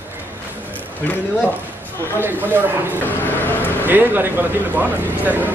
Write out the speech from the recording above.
ए गरेको बेला तिमीले भन न, बिस्तारै गर।